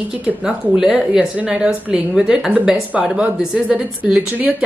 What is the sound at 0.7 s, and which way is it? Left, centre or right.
Speech, centre.